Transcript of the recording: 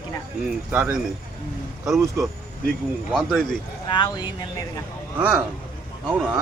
Start అయింది. కళ్ళు మూసుకో, నీకు వాంతి అయింది. రావు, ఏం తినలేదుగా. అవునా?